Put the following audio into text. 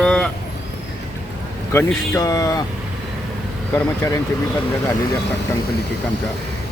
कनिष्ठ कर्मचाऱ्यांचे बी बदल्या झालेले असतात टंकलिपिकांच्या.